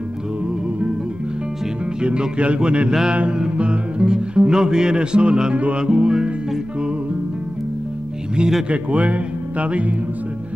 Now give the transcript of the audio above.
Sintiendo que algo en el alma nos viene sonando a hueco. Y mire que cuesta irse.